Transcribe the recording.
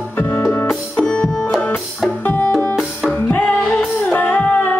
แม้